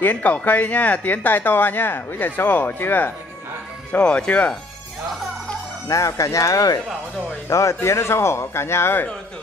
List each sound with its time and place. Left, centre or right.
0.0 s speech: left
3.9 s speech: centre
5.9 s speech: left
7.4 s speech: left